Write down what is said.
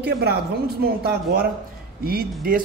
Quebrado. Vamos desmontar agora e